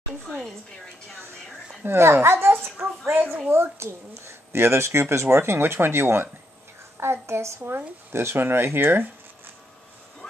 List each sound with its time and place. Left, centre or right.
1.9 s speech: right